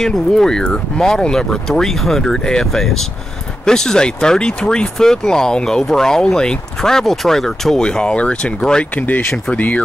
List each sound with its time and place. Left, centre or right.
0.0 s speech: centre
8.9 s speech: left